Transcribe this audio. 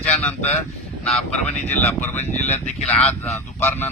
त्याच्यानंतर परभणी जिल्ह्यात देखील आज दुपारनंतर.